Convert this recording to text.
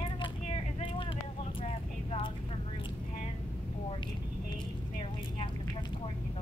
Animal care, is anyone available to grab a dog from room 10 for APA? They're waiting out in the front court.